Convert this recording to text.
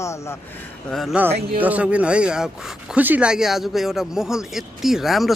ल ल दर्शकवृन्द है, खुसी लाग्यो आजको एउटा माहौल यति राम्रो।